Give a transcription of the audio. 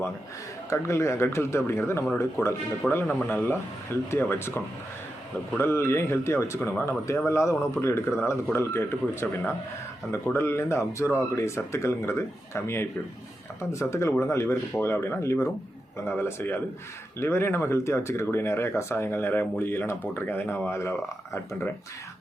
Cut health அப்படிங்கிறது நம்மளுடைய குடல். இந்த குடலை நம்ம நல்லா ஹெல்த்தியாக வச்சுக்கணும். இந்த குடல் ஏன் ஹெல்த்தியாக வச்சுக்கணும்னா, நம்ம தேவையில்லாத உணவுப் பொருள் எடுக்கிறதுனால அந்த குடல் கெட்டு போயிடுச்சு அப்படின்னா அந்த குடல்லேருந்து அப்சர்வ் ஆகக்கூடிய சத்துக்கள்ங்கிறது கம்மியாகி போயிடும். அப்போ அந்த சத்துக்கள் ஒழுங்காக லிவருக்கு போகலை அப்படின்னா லிவரும் ஒழுங்காக வேலை செய்யாது. லிவரே நம்ம ஹெல்த்தியாக வச்சுக்கிறக்கூடிய நிறைய கஷாயங்கள், நிறைய மூலிகைலாம் நான் போட்டிருக்கேன். அதை நான் அதில் ஆட் பண்ணுறேன்.